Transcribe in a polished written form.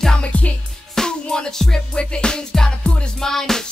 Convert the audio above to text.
I'ma keep. Fool on a trip with the ends, gotta put his mind in.